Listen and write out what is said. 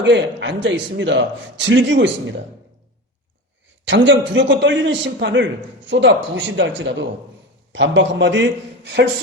앉아 있습니다. 즐기고 있습니다. 당장 두렵고 떨리는 심판을 쏟아 부으신다 할지라도 반박 한마디 할 수